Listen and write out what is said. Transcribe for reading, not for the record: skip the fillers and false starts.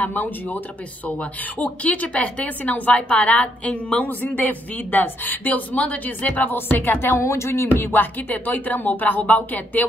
Na mão de outra pessoa. O que te pertence não vai parar em mãos indevidas. Deus manda dizer para você que até onde o inimigo arquitetou e tramou para roubar o que é teu,